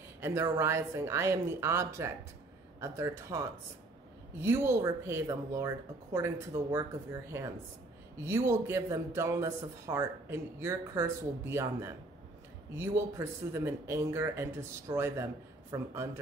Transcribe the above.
And their rising. I am the object of their taunts. You will repay them, Lord, according to the work of your hands. You will give them dullness of heart, and your curse will be on them. You will pursue them in anger and destroy them from under.